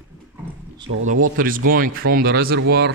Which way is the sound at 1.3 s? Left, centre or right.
Right.